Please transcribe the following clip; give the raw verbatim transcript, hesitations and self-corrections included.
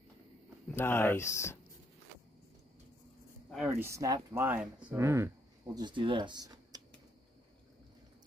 Nice. I already snapped mine, so Mm. we'll just do this.